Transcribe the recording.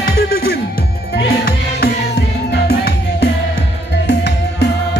Ibigin.